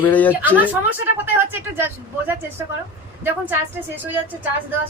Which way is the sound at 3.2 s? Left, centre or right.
Centre.